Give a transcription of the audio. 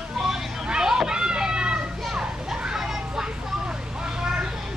Yeah, that's why I'm so sorry.